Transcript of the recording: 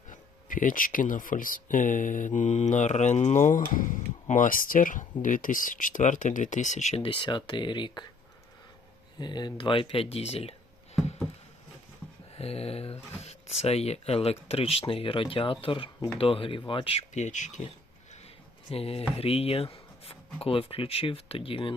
Печки на Renault Master 2004-2010 рік. 2,5 дизель. Це є електричний радіатор, догрівач печки. Гріє, коли включив, тоді він.